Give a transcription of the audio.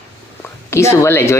કીસુ ભલે જોઈ.